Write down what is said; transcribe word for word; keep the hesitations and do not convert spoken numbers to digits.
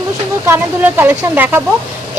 সুন্দর সুন্দর কানের দুলের কালেকশন দেখাবো।